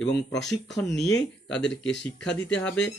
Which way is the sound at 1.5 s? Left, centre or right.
Left.